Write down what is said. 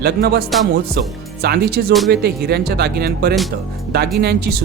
लग्नबस्ता महोत्सव, चांदीचे जोडवे ते हिऱ्यांच्या दागिन्यांपर्यंत दागिन्यांची.